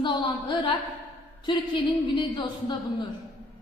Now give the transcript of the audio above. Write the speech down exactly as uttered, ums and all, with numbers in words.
Olan Irak, Türkiye'nin güneydoğusunda bulunur.